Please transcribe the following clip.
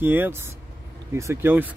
500. Esse aqui é um